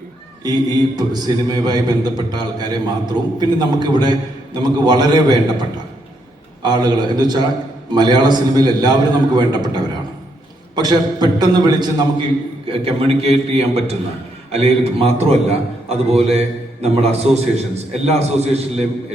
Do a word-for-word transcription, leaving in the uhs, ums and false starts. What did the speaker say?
ഈ ഈ പ- സിനിമയുമായി ബന്ധപ്പെട്ട ആൾക്കാരെ മാത്രവും പിന്നെ നമുക്കിവിടെ നമുക്ക് വളരെ വേണ്ടപ്പെട്ട ആളുകൾ എന്ന് വെച്ചാൽ മലയാള സിനിമയിൽ എല്ലാവരും നമുക്ക് വേണ്ടപ്പെട്ടവരാണ്. പക്ഷെ പെട്ടെന്ന് വിളിച്ച് നമുക്ക് കമ്മ്യൂണിക്കേറ്റ് ചെയ്യാൻ പറ്റുന്ന, അല്ലെങ്കിൽ മാത്രമല്ല, അതുപോലെ നമ്മുടെ അസോസിയേഷൻസ്, എല്ലാ അസോസിയേഷനിലെയും.